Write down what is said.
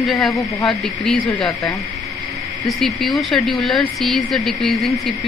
जो है वो बहुत डिक्रीज हो जाता है। The CPU scheduler sees the decreasing CPU।